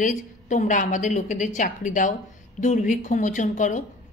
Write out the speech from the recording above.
তোমরা আমাদের লোকেদের চাকরি দাও, দুর্ভিক্ষ মোচন করো।